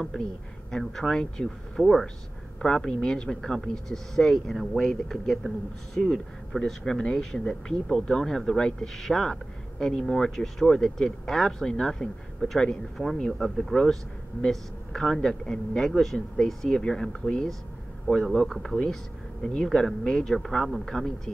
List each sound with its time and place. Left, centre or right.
0.7 s speech: centre
18.1 s speech: left
18.5 s speech: centre